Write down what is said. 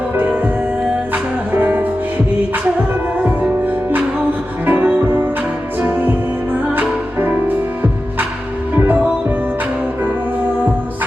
사람 있잖아. 너 모르겠지만 너무 보고.